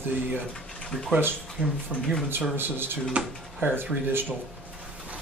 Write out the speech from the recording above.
The request from Human Services to hire three additional